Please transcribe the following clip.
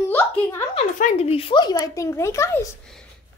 Looking, I'm gonna find it before you, I think, right, guys?